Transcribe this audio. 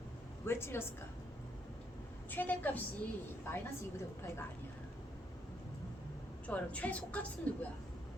왜 틀렸을까? 최대값이 마이너스 2분의 5파이가 아니야. 좋아, 그럼 최소값은 누구야?